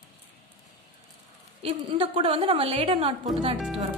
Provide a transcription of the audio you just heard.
இந்த கூட வந்து நம்ம லேடர் not போட்டு தான் எடுத்துகிட்டு வர.